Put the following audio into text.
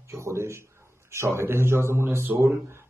که خودش شاهد حجازمونه، صلح.